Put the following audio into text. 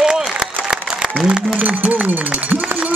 And number 4, John.